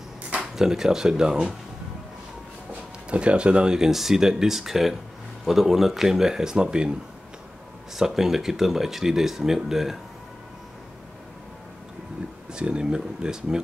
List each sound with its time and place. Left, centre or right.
0.4 s speech: centre
3.1 s speech: right
7.9 s speech: centre
12.5 s speech: centre